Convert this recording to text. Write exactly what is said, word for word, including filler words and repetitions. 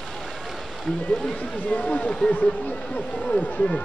Il quindicesimo Ujapese Mirko Croce.